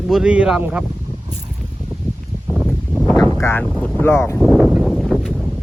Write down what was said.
บุรีรัมย์ครับ กับการขุดลอก